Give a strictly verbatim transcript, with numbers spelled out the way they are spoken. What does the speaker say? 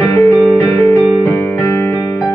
(no speech)